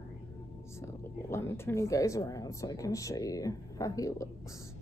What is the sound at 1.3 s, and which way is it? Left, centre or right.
Speech, centre.